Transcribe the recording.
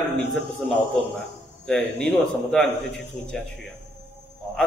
你这不是矛盾吗？对，你如果什么都要，你就去出家去啊。哦啊。